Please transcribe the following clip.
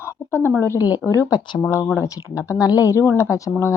ഒപ്പം നമ്മളൊരു പച്ചമുളകും കൂടെ വെച്ചിട്ടുണ്ട്. അപ്പം നല്ല എരിവുള്ള പച്ചമുളക്.